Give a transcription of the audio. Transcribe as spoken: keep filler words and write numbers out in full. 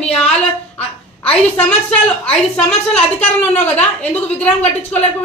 మీ ఆలో ఐదు సంవత్సరాలు ఐదు సంవత్సరాలు అధికారంలో ఉన్నావు కదా, ఎందుకు విగ్రహం కట్టించుకోలేక?